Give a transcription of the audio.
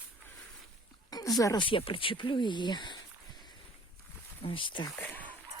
Зараз я причеплю її. Ось так.